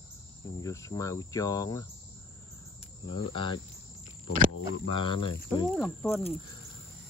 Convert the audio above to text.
ខ្ញុំយកស្មៅចងឥឡូវអាចប្រមូលបានហើយ អូឡងទន់។